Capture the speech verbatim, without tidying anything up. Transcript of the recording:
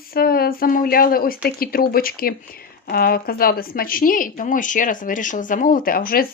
Замовляли ось такі трубочки, казали, смачні, і тому ще раз вирішили замовити, а вже.